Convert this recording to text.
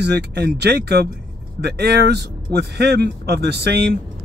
Isaac, and Jacob, the heirs with him of the same